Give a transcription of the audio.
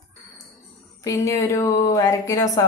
പിന്നെ ഒരു 1/2 കിലോ.